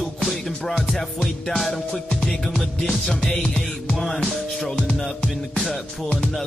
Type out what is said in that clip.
Quick, them broads halfway died. I'm quick to dig 'em a ditch. I'm 8-8-1, strolling up in the cut, pulling up.